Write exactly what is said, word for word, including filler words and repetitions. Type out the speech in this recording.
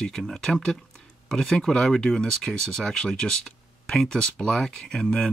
You can attempt it, but I think what I would do in this case is actually just paint this black and then